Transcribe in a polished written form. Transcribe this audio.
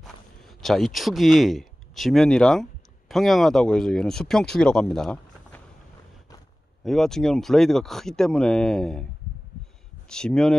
자, 이 축이 지면이랑 평행하다고 해서 얘는 수평축이라고 합니다. 이 같은 경우는 블레이드가 크기 때문에 지면에